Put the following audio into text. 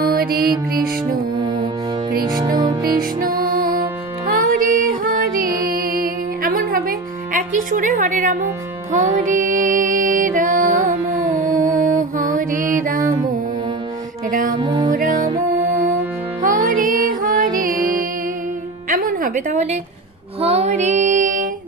হরে কৃষ্ণ কৃষ্ণ কৃষ্ণ হরে হরে, এমন হবে। একই সুরে হরে রাম হরে রাম হরে রাম রাম রাম হরে হরে, এমন হবে। তাহলে হরে।